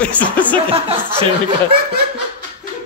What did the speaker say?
ჩემი კაცი.